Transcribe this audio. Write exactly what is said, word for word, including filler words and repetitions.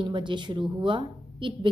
बजे शुरू हुआ। इट।